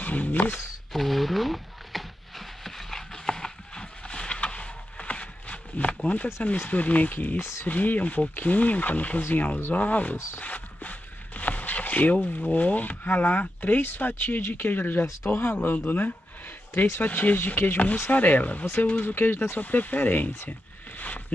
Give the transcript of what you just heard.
E misturo. Enquanto essa misturinha aqui esfria um pouquinho, para não cozinhar os ovos, eu vou ralar 3 fatias de queijo. Eu já estou ralando, né? 3 fatias de queijo mussarela. Você usa o queijo da sua preferência.